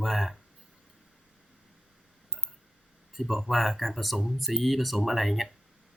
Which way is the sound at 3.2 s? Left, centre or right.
Centre.